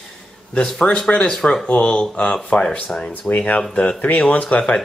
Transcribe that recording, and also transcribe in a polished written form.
This first spread is for all fire signs. We have the Three of Wands clarified.